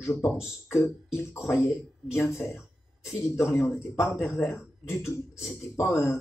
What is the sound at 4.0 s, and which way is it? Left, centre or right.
A man's voice, left.